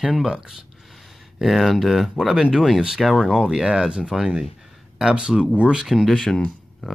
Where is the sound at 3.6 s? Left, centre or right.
Centre.